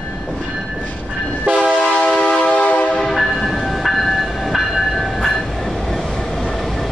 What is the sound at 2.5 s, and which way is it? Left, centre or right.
Train, left.